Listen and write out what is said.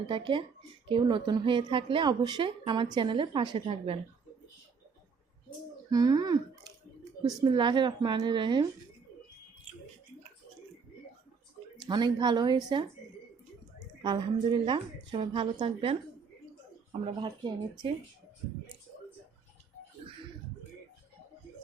চ্যানেলটাকে কেউ নতুন হয়ে থাকলে অবশ্যই আমার চ্যানেলের পাশে থাকবেন। বিসমিল্লাহির রহমানির রহিম। অনেক ভালো হয়েছে, আলহামদুলিল্লাহ। সবাই ভালো থাকবেন। আমরা ভাত খেয়ে নিচ্ছি।